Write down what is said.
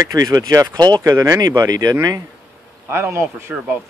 Victories with Jeff Kolka than anybody, didn't he? I don't know for sure about